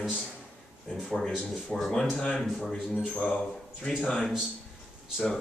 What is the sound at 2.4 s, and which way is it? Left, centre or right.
Speech, centre.